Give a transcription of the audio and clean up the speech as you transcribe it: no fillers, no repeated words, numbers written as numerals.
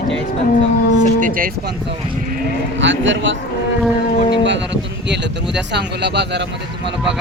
47 55. 47 55. आज जर वासरू मोडणी बाजारातून गेलं तर उद्या सांगोला बाजारामध्ये तुम्हाला बघा.